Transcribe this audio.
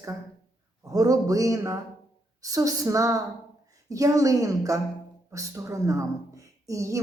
Горобина, сосна, ялинка по сторонам. І їм.